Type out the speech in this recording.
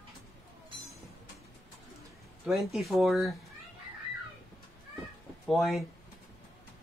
24.